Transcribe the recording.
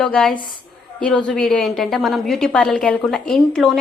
Hello guys, ఈరోజు video ఏంటంటే మనం బ్యూటీ పార్లర్కి వెళ్ళకుండా ఇంట్లోనే.